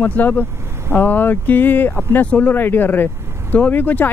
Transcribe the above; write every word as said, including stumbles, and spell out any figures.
मतलब आ, कि अपने सोलो राइड कर रहे। तो अभी कुछ।